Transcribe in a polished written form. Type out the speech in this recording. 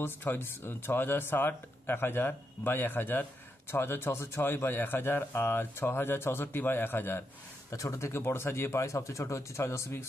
6060 1000 by 1000, 6606 by 1000 R 6066 by 1000। তা ছোটো থেকে বড় সাজিয়ে পাই, সবচেয়ে ছোট হচ্ছে 6.